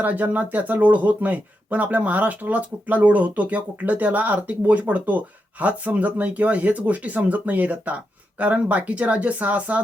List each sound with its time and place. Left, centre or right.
0.0 s speech: right